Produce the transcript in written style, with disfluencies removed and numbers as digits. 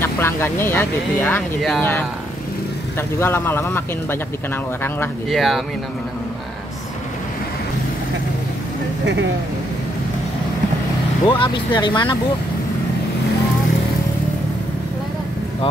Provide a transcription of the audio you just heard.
Pelanggannya ya gitu ya intinya. Ntar juga lama-lama makin banyak dikenal orang lah gitu. Iya, amin amin amin Mas. Bu, habis dari mana, Bu?